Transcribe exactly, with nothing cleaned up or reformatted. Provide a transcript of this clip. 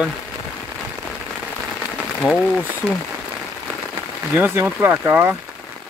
Moço. De antes de ontem pra cá.